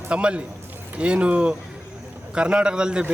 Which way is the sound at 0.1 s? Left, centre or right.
Centre.